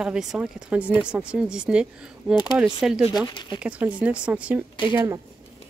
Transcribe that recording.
Effervescent à 99 centimes Disney ou encore le sel de bain à 99 centimes également.